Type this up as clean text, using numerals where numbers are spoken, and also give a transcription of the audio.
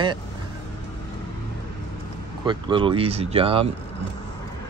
Quick little easy job.